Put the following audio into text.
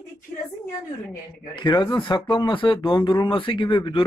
Kirazın yan ürünlerini görebiliyorsunuz. Kirazın saklanması, dondurulması gibi bir durum.